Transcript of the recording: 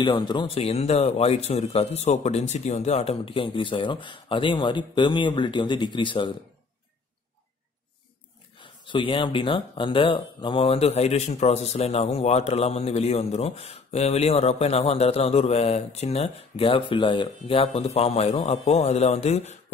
வந்துடும். ஸோ எந்த வாய்ட்ஸும் இருக்காது. ஸோ அப்போ டென்சிட்டி வந்து ஆட்டோமேட்டிக்காக இன்க்ரீஸ் ஆயிரும். அதே மாதிரி பெர்மியபிலிட்டி வந்து டிக்ரீஸ் ஆகுது. ஸோ ஏன் அப்படின்னா அந்த நம்ம வந்து ஹைட்ரேஷன் ப்ராசஸில் என்ன ஆகும், வாட்டர் எல்லாம் வந்து வெளியே வந்துடும். வெளியே வர்றப்ப என்ன ஆகும், அந்த இடத்துல வந்து ஒரு சின்ன கேப் ஃபில் ஆயிரும், கேப் வந்து ஃபார்ம் ஆயிரும். அப்போது அதில் வந்து